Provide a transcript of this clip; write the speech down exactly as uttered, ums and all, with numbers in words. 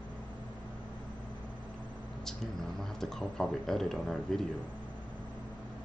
Once again, man, I might have to call probably edit on that video.